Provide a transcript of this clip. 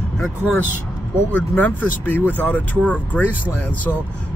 And of course, what would Memphis be without a tour of Graceland? So